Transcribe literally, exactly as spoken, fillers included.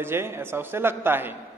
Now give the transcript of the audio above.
है, ऐसा उसे लगता है।